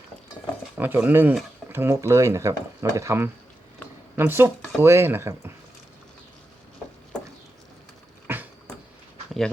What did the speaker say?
เราจะนึ่งทั้งหมดเลยนะครับ เราจะทำ น้ำซุปตวยนะครับ อยาก